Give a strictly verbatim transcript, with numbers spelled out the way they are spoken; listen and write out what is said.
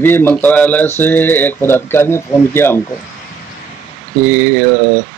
भी मंत्रालय से एक पदाधिकारी ने फ़ोन किया हमको कि।